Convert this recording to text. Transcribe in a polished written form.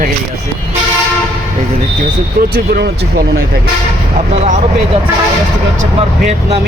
থাকে এই গাছে। এই যে দেখতে পাচ্ছেন প্রচুর পরিমাণ হচ্ছে ফলন হয়ে থাকে। আপনারা আরও পেয়ে যাচ্ছেন আমার কাছ থেকে হচ্ছে আপনার ভিয়েতনামি।